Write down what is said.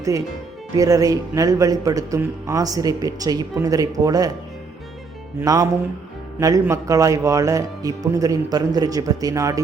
பிறரை நல்வழிப்படுத்தும் ஆசிரை பெற்ற இப்புனிதரைப் போல நாமும் நல் மக்களாய் வாழ இப்புனிதரின் பரிந்துரை ஜெபத்தை நாடி.